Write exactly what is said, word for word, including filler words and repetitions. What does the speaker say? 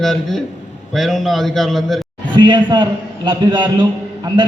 గారికి, పైన ఉన్న అధికారులందరికీ. సిఎస్ఆర్ లబ్ధిదారులు అందరి.